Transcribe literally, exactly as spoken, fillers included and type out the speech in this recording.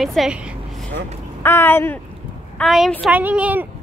So, um, I am signing in.